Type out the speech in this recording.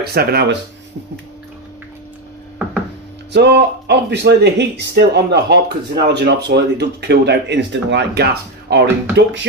7 hours. So obviously the heat's still on the hob because it's an halogen hob, so it does cool down instantly like gas or induction.